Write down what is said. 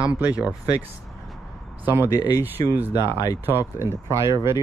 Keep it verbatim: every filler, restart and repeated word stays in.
Accomplish or fix some of the issues that I talked in the prior video.